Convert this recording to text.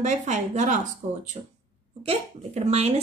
By 5గా రాసుకోవచ్చు. Okay, ఇక్కడ minus.